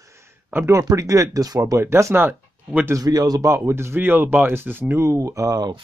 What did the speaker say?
I'm doing pretty good this far, but that's not what this video is about. What this video is about is this new